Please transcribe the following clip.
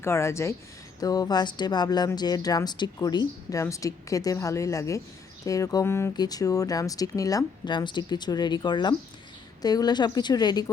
করা যায়। তো ফার্স্টে ভাবলাম যে ড্রামস্টিক করি, ড্রামস্টিক খেতে ভালোই লাগে। তো এরকম কিছু ড্রামস্টিক নিলাম, ড্রামস্টিক কিছু রেডি করলাম। তো এগুলো সব কিছু রেডি।